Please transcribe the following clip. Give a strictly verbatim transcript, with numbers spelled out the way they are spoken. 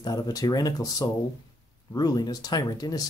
That of a tyrannical soul, ruling as tyrant in a